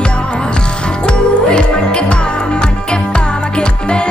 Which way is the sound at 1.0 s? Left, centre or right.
Left.